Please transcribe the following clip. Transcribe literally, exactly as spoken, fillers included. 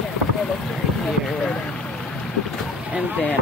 Right here. And then